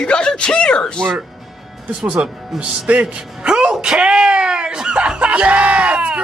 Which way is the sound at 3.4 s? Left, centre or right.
Centre.